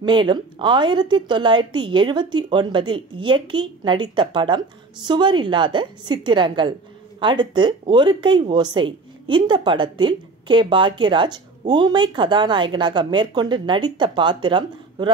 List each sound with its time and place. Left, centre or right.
0.0 s speech: centre